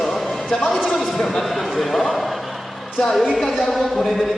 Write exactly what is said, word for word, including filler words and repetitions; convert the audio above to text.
자, 많이 찍어주세요. 많이 찍어주세요. 자, 여기까지 하고 보내드릴.